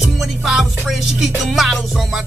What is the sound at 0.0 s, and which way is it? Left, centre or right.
Music, centre.